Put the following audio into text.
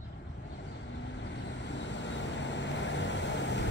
(no speech)